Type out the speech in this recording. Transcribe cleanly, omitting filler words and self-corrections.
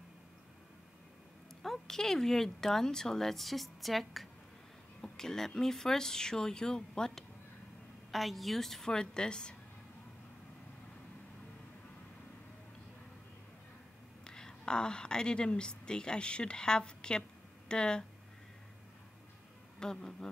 Okay, we are done. So let's just check. Okay, let me first show you what I used for this. I did a mistake. I should have kept the